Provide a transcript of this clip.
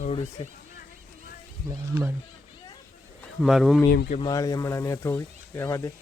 અવળું છે. મારું મમ્મી એમ કે માળી હમણાં ને ધોવી રહેવા દે.